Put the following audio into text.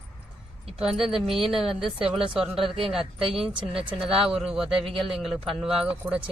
இப்போ வந்து இந்த மீனை வந்து செவலை சுரண்டுறதுக்கு எங்கள் அத்தையும் சின்ன சின்னதாக ஒரு உதவிகள் எங்களுக்கு பண்ணுவாங்க கூட.